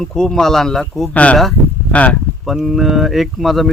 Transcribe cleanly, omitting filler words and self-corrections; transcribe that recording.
खूप माल आणला, खूप दिला. पण एक माझा.